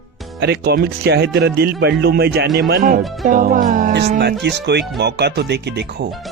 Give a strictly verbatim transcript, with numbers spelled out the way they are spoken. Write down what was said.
अरे कॉमिक्स क्या है, तेरा दिल पढ़ लूं मैं जाने मन। इस नाचीज को एक मौका तो दे के देखो।